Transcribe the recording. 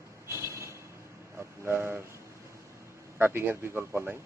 আপনার কাটিংয়ের বিকল্প নাই।